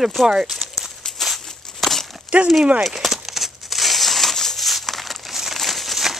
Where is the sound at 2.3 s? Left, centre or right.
Right.